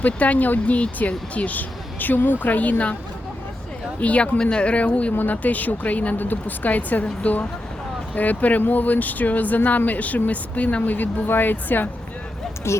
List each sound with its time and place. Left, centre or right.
0.0 s speech: left
4.0 s speech: left
11.3 s speech: left
12.7 s speech: left